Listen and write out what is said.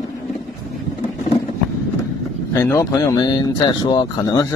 很多朋友们在说，可能是。